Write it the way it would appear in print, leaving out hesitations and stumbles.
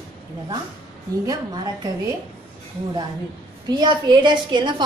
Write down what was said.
இதை தான் நீங்கள் மறக்கவே கூடாது. P of A டேஷ்க்கு என்ன?